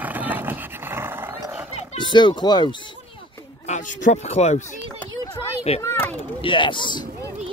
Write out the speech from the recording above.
So close. That's proper close. You try mine. Yes.